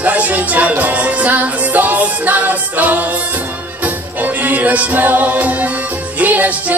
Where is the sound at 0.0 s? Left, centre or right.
Right.